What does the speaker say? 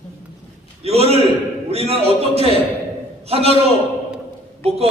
이거를 우리는 어떻게 하나로 묶어.